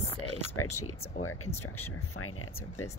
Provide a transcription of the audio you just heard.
Say spreadsheets or construction or finance or business.